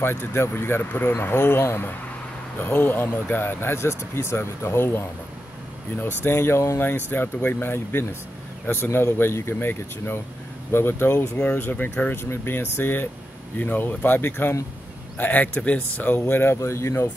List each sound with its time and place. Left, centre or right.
0.0 s speech: left
6.2 s speech: left
7.1 s speech: left
16.5 s speech: left